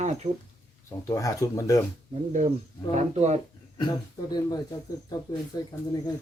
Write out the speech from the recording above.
5 ชุด สองตัวห้าชุดเหมือนเดิม เหมือนเดิม สามตัว จับตัวเด่นไว้ จับตัวเด่นใส่กันตัวนี้ก็